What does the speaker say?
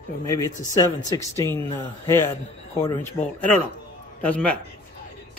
Or maybe it's a 7/16 head, quarter inch bolt. I don't know. Doesn't matter.